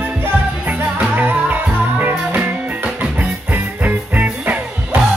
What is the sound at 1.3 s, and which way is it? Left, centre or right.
Music, right.